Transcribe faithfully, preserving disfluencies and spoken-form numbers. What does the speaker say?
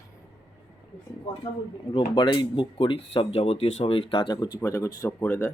রোববারেই বুক করি, সব যাবতীয় সব এই কাচাকুচি ফাচাকুচি সব করে দেয়।